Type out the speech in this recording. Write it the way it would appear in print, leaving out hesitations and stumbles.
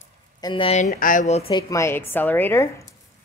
And then I will take my accelerator.